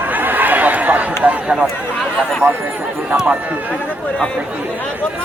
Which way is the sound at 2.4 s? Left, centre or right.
Right.